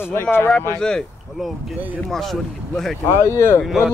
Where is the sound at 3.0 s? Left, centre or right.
Left.